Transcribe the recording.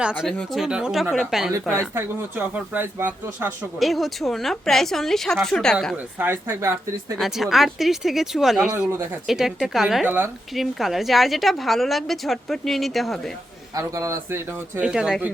আছে, পুরো মোটা করে প্যানেল করা। প্রাইস থাকবে হচ্ছে অফার প্রাইস মাত্র 700 করে। এই হচ্ছে ওড়না, প্রাইস অনলি 700 টাকা করে। সাইজ থাকবে 38 থেকে 44। 38 থেকে 44। কালারগুলো দেখাচ্ছি। এটা একটা colour, cream colour. যার যেটা ভালো লাগবে ঝটপট নিয়ে নিতে হবে। আরো কালার আছে, এটা হচ্ছে এটা দেখেন।